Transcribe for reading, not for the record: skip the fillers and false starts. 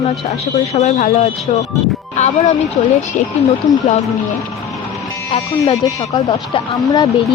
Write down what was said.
আছো? আশা করি সবাই ভালো আছো। আবার আমি চলে এসেছি একটি নতুন ব্লগ নিয়ে। এখন বাজে সকাল 10টা। আমরা বেরিয়ে